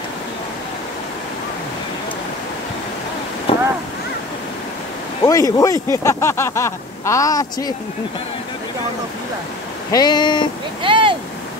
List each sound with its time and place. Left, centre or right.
3.5 s a sound: left
5.2 s speech: centre
9.8 s speech: centre
10.8 s speech: right